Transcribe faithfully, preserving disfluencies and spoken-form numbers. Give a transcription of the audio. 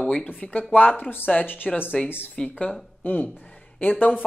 oito, fica quatro, sete tira seis, fica um. Então,